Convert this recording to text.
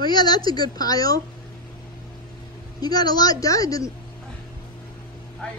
Oh yeah, that's a good pile. You got a lot done, didn't?